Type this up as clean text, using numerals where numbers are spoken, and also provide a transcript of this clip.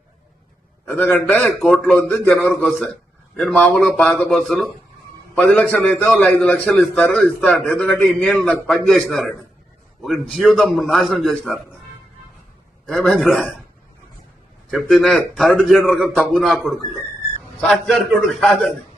ఎందుకంటే కోర్టులో ఉంది, జనవరికి వస్తే నేను మామూలుగా పాత బస్సులు 10 లక్షలు అయితే వాళ్ళు 5 లక్షలు ఇస్తారు, ఇస్తా అంటే. ఎందుకంటే ఇన్నేళ్ళు నాకు పని చేసినారని, ఒక జీవితం నాశనం చేసినారు. ఏమైందిరా చెప్తేనే థర్డ్ జెండర్ కన్నా తగ్గు నా కొడుకులు, సాక్షాత్ కొడుకు కాదని.